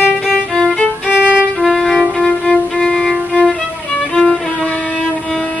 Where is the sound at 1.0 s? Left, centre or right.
Right.